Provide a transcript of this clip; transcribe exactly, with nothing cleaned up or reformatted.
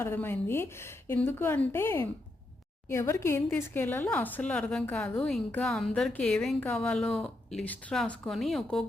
అర్థమైంది. ఎందుకు అంటే ఎవరికి ఏం తీసుకెళ్ళాలో అస్సలు అర్థం కాదు. ఇంకా అందరికీ ఏమేం కావాలో లిస్ట్ రాసుకొని ఒక్కొక్క.